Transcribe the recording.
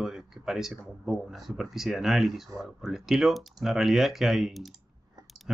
Que parece como un poco una superficie de análisis o algo por el estilo. La realidad es que hay